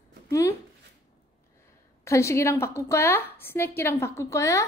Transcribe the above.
응? 간식이랑 바꿀 거야? 스낵이랑 바꿀 거야?